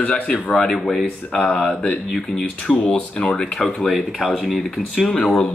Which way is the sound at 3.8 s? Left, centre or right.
Centre.